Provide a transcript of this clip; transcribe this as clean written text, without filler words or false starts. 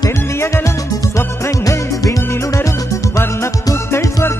തെന്നിയകലും സ്വപ്നങ്ങൾ വിണ്ണിലുണരും വർണ്ണപ്പൂക്കൾ.